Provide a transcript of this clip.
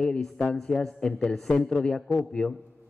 Distancias entre el centro de acopio.